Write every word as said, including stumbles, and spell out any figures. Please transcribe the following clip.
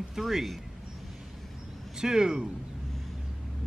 Three, two,